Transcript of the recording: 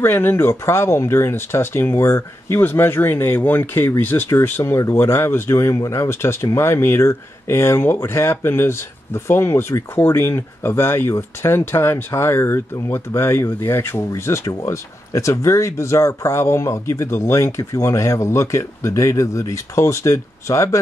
Ran into a problem during his testing where he was measuring a 1K resistor similar to what I was doing when I was testing my meter, and what would happen is the phone was recording a value of 10 times higher than what the value of the actual resistor was. It's a very bizarre problem. I'll give you the link if you want to have a look at the data that he's posted. So I've been